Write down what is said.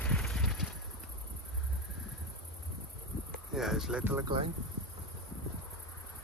Ja, hij is letterlijk klein.